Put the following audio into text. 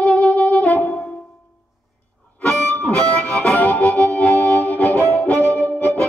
(no speech)